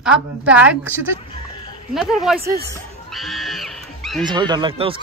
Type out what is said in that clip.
आप bag. Another voices. इनसे डर लगता है।